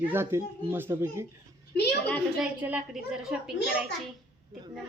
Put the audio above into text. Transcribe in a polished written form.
जातील मस्तपैकी. मला आता जायचं लाकडीत, जरा शॉपिंग करायची तिथनं.